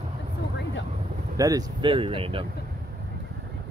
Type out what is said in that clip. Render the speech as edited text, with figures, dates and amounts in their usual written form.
That's so random. That is very random.